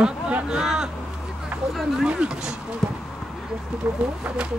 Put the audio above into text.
Olga Novic.